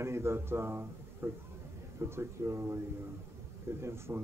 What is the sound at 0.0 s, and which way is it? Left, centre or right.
A man's voice, right.